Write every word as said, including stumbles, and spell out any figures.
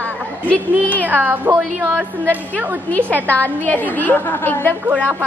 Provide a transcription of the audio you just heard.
जितनी भोली और सुंदर दिखती है उतनी शैतान भी है दीदी, एकदम खुराफा।